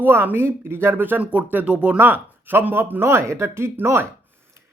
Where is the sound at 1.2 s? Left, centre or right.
Right.